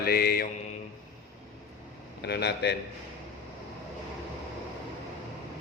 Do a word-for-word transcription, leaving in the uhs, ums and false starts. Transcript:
Bali, yung ano natin.